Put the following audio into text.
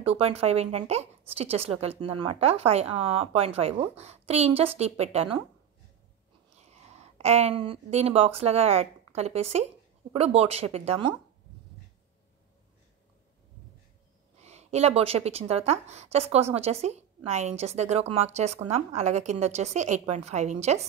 2.5 ఏంటంటే స్టిచెస్లోకి వెళ్తుంది అనమాట. 5.5 3 ఇంచెస్ డీప్ పెట్టాను. అండ్ దీన్ని బాక్స్ లాగా కలిపేసి ఇప్పుడు బోట్ షేప్ ఇద్దాము. ఇలా బోట్ షేప్ ఇచ్చిన తర్వాత చెస్ట్ కోసం వచ్చేసి 9 ఇంచెస్ దగ్గర ఒక మార్క్ చేసుకుందాం. అలాగే కింద వచ్చేసి 8.5 ఇంచెస్.